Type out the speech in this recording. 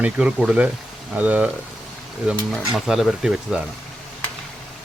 മണിക്കൂർ കൂടുതൽ ഇത് മസാല പുരട്ടി വെച്ചതാണ്.